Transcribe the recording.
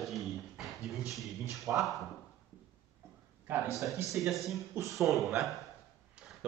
De 20, 24. Cara, isso aqui seria assim o sonho, né?